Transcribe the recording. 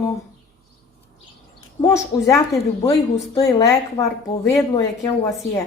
Мож узяти любий густий леквар, повидло, яке у вас є.